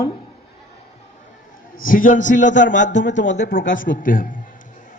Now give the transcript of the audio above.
সৃজনশীলতার মাধ্যমে তোমাদের প্রকাশ করতে হবে।